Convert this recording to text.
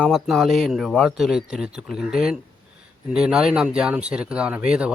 நாமத்தினாலே என்னுடைய வாழ்த்துக்களை தெரிவித்துக் கொள்கின்றேன். இன்றைய நாளை நாம் தியானம் செய்யறதுக்கான வேத.